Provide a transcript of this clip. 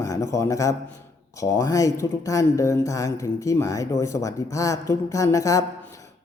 หานครนะครับ ขอให้ทุกๆท่านเดินทางถึงที่หมายโดยสวัสดิภาพทุกๆท่านนะครับ